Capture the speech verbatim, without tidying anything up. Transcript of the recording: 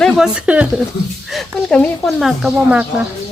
เลยบ่ซื้อ มันก็มีคนมักก็บ่มักนะ